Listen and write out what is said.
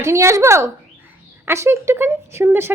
নিয়ে আসবো? আসো একটুখানি সুন্দর।